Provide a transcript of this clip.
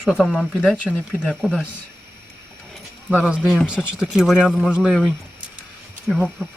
Що там нам піде чи не піде кудись. Зараз дивимося, чи такий варіант можливий. Його.